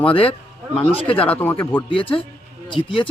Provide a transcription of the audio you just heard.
আমাদের মানুষকে যারা তোমাকে ভোট দিয়েছে, জিতিয়েছে।